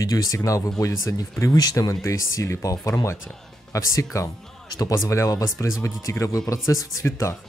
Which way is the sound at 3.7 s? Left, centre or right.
Left.